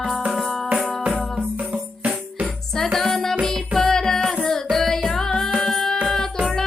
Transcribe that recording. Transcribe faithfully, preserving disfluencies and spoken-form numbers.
ಸದಾ ನಮೀಪರ ಹೃದಯದೊಳ.